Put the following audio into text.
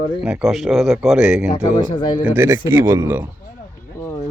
না, কষ্ট হয়তো করে, কিন্তু এটা কি বললো?